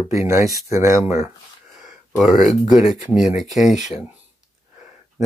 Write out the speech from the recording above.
Be nice to them or good at communication.